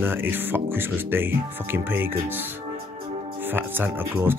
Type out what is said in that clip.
United, fuck Christmas Day, fucking pagans. Fat Santa Claus.